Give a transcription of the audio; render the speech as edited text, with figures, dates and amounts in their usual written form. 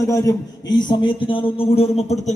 കാര്യം ഈ സമയത്ത് ഞാൻ ഒന്നുകൂടി ഓർമ്മപ്പെടുത്തുക.